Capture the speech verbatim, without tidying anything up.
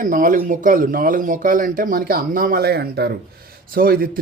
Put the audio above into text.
నాలుగు ముఖాలు, నాలుగు ముఖాలు అంటే మనకి అన్నామలై అంటారు. సో ఇది.